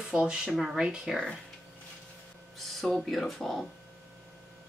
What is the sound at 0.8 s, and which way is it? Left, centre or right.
Speech, centre.